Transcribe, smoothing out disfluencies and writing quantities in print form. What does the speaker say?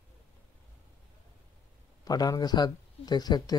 पठान के साथ देख सकते।